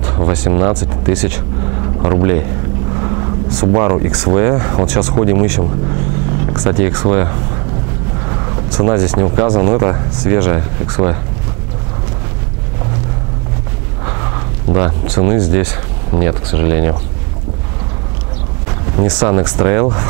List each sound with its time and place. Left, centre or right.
0.0 s speech: centre
3.6 s speech: right
8.7 s speech: centre
14.0 s speech: right
18.7 s speech: centre